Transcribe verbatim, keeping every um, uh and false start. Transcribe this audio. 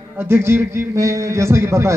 अध्यक्ष जी ने जैसा कि बताया।